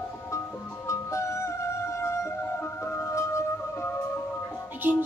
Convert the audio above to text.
Again,